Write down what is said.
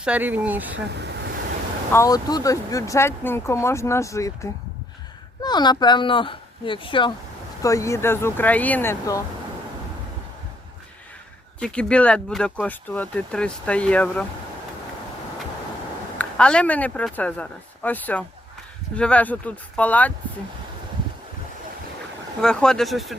Все рівніше. А отут ось бюджетненько можна жити. Ну, напевно, якщо хто їде з України, то тільки білет буде коштувати 300 євро. Але ми не про це зараз. Ось о. Живеш отут в палатці. Виходиш ось сюди.